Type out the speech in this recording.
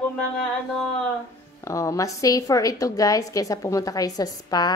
Mga ano. Oh, mas safer ito guys kaysa pumunta kayo sa spa.